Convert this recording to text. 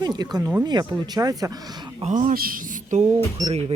Економія виходить аж 100 гривень.